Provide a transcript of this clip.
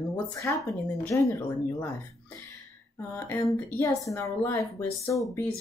What's happening in general in your life. And yes, in our life we're so busy.